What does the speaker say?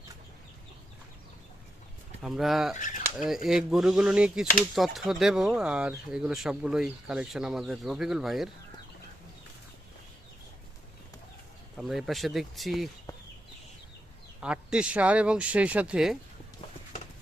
আমরা এই গরুগুলো নিয়ে কিছু তথ্য দেব, আর এগুলো সবগুলোই কালেকশন আমাদের রফিকুল ভাইয়ের। আমরা এপাশে দেখছি আটটি সার এবং সেই সাথে।